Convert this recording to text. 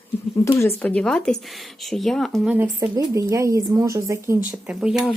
Дуже сподіватись, що у мене все вийде, і я її зможу закінчити, бо я